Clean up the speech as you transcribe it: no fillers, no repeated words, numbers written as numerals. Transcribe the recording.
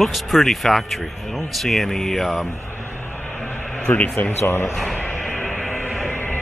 Looks pretty factory. I don't see any pretty things on it.